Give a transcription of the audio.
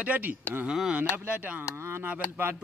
ደዲ ነብለዳ ናበልባዶ።